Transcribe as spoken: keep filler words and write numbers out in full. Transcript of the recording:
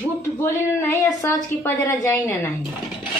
झूठ बोली ना नहीं या सच की पजरा जाई ना नहीं।